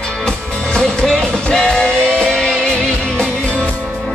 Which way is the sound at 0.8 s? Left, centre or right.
Centre.